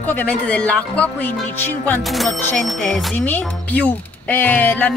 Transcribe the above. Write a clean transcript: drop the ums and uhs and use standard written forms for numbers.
Ovviamente dell'acqua, quindi 51 centesimi più la